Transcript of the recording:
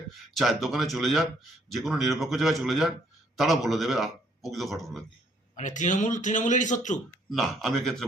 চায়ের দোকানে চলে যান, যে কোনো নিরপেক্ষ জায়গায় চলে যান, তারা বলে দেবে আর প্রকৃত ঘটনা কি। মানে তৃণমূল তৃণমূলেরই শত্রু? না, আমি এক্ষেত্রে।